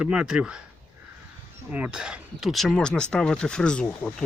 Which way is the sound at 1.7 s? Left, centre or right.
Centre.